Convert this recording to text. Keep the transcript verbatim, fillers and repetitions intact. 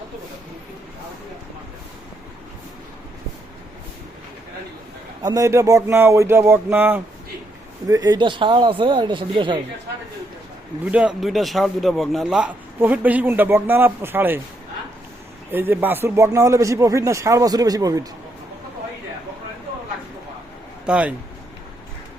আপনার এটা বকনা, ওইটা বকনা, এইটা ষাঁড় আছে আর এটা দুইটা ষাঁড়, দুইটা দুইটা ষাঁড়, দুইটা বকনা। লা প্রফিট বেশি কোনটা, বকনা না ষাঁড়ে? এই যে বাছুর বকনা হলে বেশি প্রফিট না ষাঁড় বাছুরে বেশি প্রফিট? তাই।